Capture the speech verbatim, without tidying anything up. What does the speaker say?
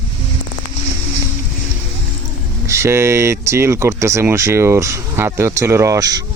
সেই চিল করতেছে মশিউর, হাতে হচ্ছিল রস।